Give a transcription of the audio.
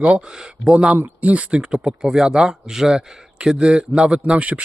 Bo nam instynkt to podpowiada, że kiedy nawet nam się